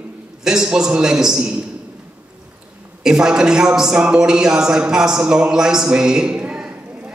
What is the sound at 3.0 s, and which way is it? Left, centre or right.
A woman's voice, centre.